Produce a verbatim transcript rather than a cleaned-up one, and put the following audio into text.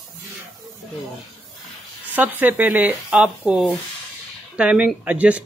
सबसे पहले आपको टाइमिंग एडजस्ट।